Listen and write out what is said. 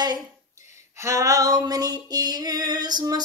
How many ears must